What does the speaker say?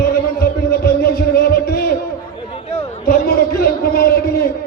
Parliament సభ్యులుగా పనిచేసింది కాబట్టి తమ్ముడు కిరణ్ కుమార్ రెడ్డిని.